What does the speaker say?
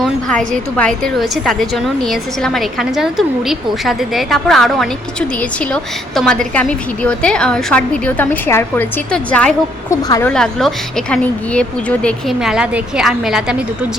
ভাই যেহেতু বাড়িতে রয়েছে তাদের জন্য নিয়ে এসেছিলাম। আর এখানে জানো তো মুড়ি প্রসাদে দেয়, তারপর আরও অনেক কিছু দিয়েছিল, তোমাদেরকে আমি ভিডিওতে শর্ট ভিডিওতে আমি শেয়ার করেছি। তো যাই হোক, খুব ভালো লাগলো এখানে গিয়ে পুজো দেখে, মেলা দেখে। আর মেলাতে আমি দুটো